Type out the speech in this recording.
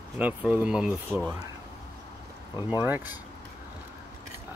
Not throw them on the floor. Want more eggs?